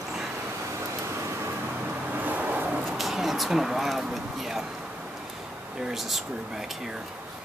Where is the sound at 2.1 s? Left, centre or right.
Right.